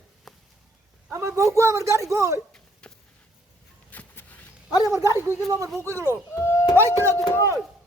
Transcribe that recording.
আমার বউ কই? আমার গাড়ি কই? আরে আমার গাড়ি কই গেল? আমার বউ কই গেল? ওই গেল তুই কই?